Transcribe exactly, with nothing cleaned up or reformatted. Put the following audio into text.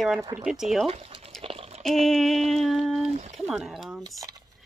They're on a pretty good deal. And come on, add-ons.